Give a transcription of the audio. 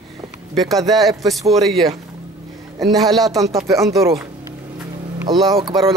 بقذائف فسفورية، إنها لا تنطفئ. انظروا، الله أكبر.